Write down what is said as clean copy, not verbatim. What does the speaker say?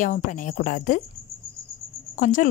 பிணையக்கூடாது, கொஞ்சம்.